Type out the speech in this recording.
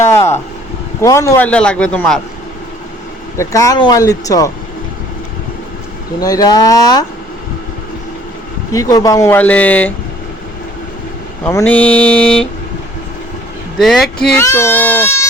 কোন মোবাইলটা লাগবে তোমার? কার মোবাইল নিচ্ছ? জুনাইরা, কি করবা মোবাইলে? মামনি, দেখি তো।